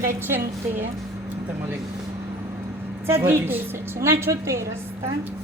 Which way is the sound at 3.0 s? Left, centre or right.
Right.